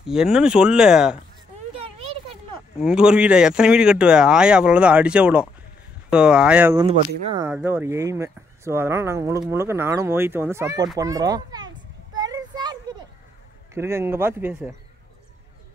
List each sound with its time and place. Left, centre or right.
0.0 s speech: centre
2.8 s speech: centre
12.2 s a sound: centre
13.7 s speech: centre